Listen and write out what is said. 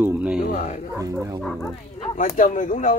Chùm này Đúng rồi. Rau Mà chùm này cũng đâu.